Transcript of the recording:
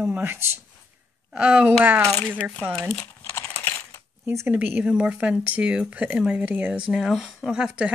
Much. Oh wow, these are fun. He's going to be even more fun to put in my videos now. I'll have to